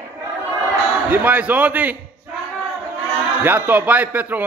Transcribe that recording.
De mais onde? Jatobá e Petrolândia.